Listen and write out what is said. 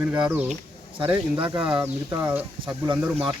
గారు సరే ఇందాక మిగతా సభ్యులందరూ.